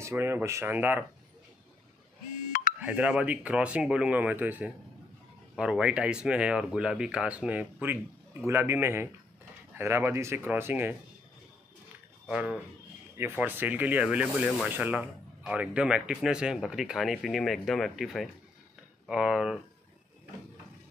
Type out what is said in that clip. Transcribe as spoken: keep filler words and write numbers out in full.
इस वीडियो में बहुत शानदार हैदराबादी क्रॉसिंग बोलूँगा मैं तो इसे, और वाइट आइस में है और गुलाबी कांस में है, पूरी गुलाबी में है, हैदराबादी से क्रॉसिंग है और ये फॉर सेल के लिए अवेलेबल है माशाल्लाह। और एकदम एक्टिवनेस है, बकरी खाने पीने में एकदम एक्टिव है और।